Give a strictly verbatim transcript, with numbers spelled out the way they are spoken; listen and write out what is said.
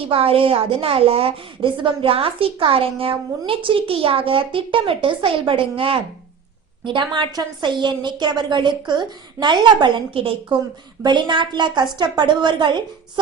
செய்வாரு. அதனால ரிஷபம் ராசிக்காரங்க முன்னெச்சரிக்கையாக திட்டமிட்டு செயல்படுங்க. இடமாற்றம் செய்ய நினைக்கிறவர்களுக்கு நல்ல பலன் கிடைக்கும். வெளிநாட்டுல கஷ்டப்படுபவர்கள்.